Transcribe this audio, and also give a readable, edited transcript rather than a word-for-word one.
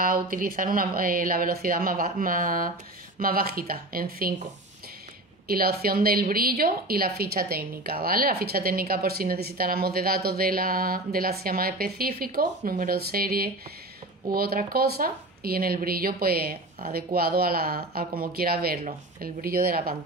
Utilizar la velocidad más bajita, en 5. Y la opción del brillo y la ficha técnica, ¿vale? La ficha técnica por si necesitáramos de datos de la Assiah más específicos, número de serie u otras cosas. Y en el brillo, pues adecuado a como quiera verlo, el brillo de la pantalla.